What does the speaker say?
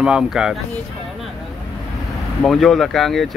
មកមិនកើត ការងារច្រើនណាស់ឥឡូវ បងយល់ថាការងារ។